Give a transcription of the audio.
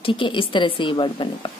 ठीक है, इस तरह से ये वर्ड बनेगा।